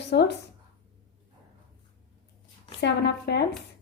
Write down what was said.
Swords, Seven of Wands.